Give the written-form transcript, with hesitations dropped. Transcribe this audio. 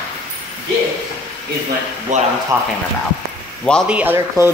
This is what I'm talking about. While the other clothes